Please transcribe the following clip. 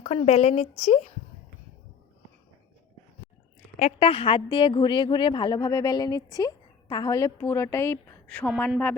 এখন বেলে নিচ্ছি। একটা হাত দিয়ে ঘুরিয়ে ঘুরিয়ে ভালোভাবে বেলে নিচ্ছি, তাহলে পুরোটাই সমানভাবে।